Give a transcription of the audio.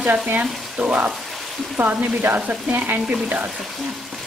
चाहते हैं तो आप बाद में भी डाल सकते हैं, एंड पे भी डाल सकते हैं।